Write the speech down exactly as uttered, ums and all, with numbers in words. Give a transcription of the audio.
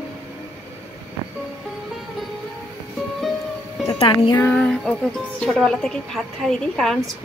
তো তানিয়া ওকে ছোটোবেলা থেকেই ভাত খাইয়ে দিই, কারণ।